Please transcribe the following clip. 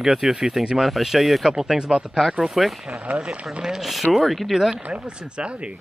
Go through a few things. You mind if I show you a couple things about the pack real quick? Can I hug it for a minute? Sure, you can do that. Wait, what's inside here?